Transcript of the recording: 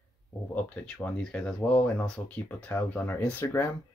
We'll update you on these guys as well, and also keep a tabs on our Instagram.